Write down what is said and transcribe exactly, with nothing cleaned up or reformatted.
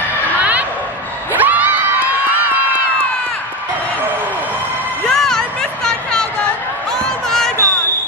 Come on. Yeah! Yeah, I missed that cow though. Oh my gosh.